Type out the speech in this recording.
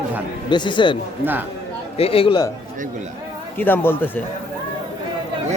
বেচিছেন? না। এগুলা? এগুলা। কি দাম বলতেছে?